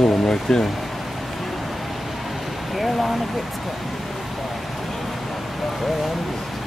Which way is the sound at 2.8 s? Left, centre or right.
Centre.